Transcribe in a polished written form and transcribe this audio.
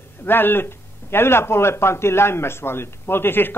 Vällyt ja yläpuolelle pantiin lämmäsvallyt. Me oltiin siis.